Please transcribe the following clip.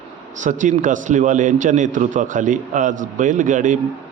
सचिन कासलीवाल यांच्या नेतृत्वाखाली आज बैलगाडी.